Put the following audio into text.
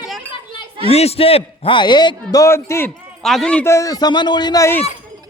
20 step. हा, एक, दोन, तीन. अजून इथं समान ओळी नाहीत.